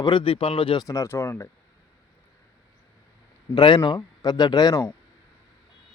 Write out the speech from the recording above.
అభివృద్ధి పనులు చేస్తున్నారు చూడండి. డ్రైను, పెద్ద డ్రైను.